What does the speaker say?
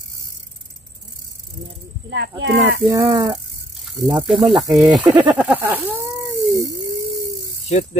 Tilapia. Tilapia. Tilapia malaki. Shoot.